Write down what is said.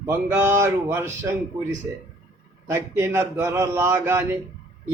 బంగారు వర్షం కురిసే. తక్కిన దొరలాగానే.